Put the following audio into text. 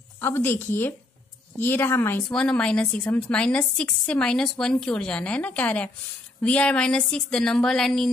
अब देखिए ये रहा -1 और -6, हम -6 से -1 की ओर जाना है ना, क्या रहा है we are -6 the number line.